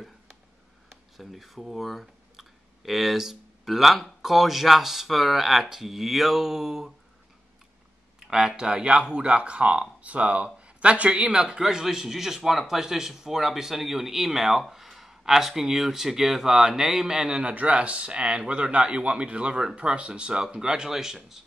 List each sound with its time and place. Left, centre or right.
1.1 s speech: centre
8.3 s speech: centre
8.5 s speech: centre
11.6 s speech: centre